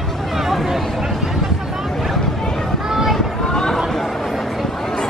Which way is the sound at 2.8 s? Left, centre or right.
Centre.